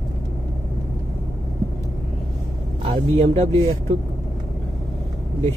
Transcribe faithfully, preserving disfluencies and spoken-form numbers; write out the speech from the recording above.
আর BMW একটু বেশি।